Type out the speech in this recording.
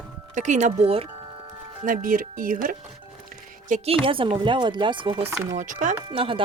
Такий набір ігр, які я замовляла для свого синочка. Нагадаю,